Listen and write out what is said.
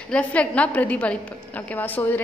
ரெஃப்ளெக்ட்னா பிரதிபலிப்பு. ஓகேவா? ஸோ இது.